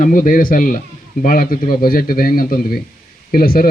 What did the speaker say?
ನಮಗೂ ಧೈರ್ಯ ಸಾಲಲ್ಲ, ಭಾಳ ಆಗ್ತೈತಿ ಬಜೆಟ್ ಇದೆ ಹೆಂಗೆ ಅಂತಂದ್ವಿ. ಇಲ್ಲ ಸರ್.